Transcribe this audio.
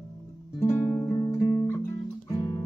(no speech)